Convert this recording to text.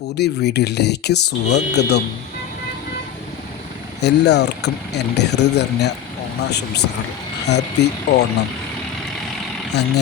പുതിയ വീഡിയോയിലേക്ക് സ്വാഗതം. എല്ലാവർക്കും എന്റെ ഹൃദയ ഓണാശംസകൾ. ഹാപ്പി ഓണം. അങ്ങനെ.